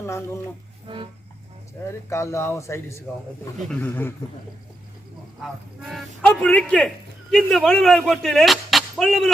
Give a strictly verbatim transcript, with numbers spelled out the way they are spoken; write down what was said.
நான் சொன்னோம். சரி, காலைல ஆகும், சைடிஷுக்கு ஆகும். அப்படி இருக்க இந்த வலுவாய கோட்டையிலே வல்லவ.